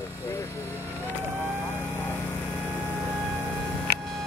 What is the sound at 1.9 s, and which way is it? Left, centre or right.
Vehicle, left.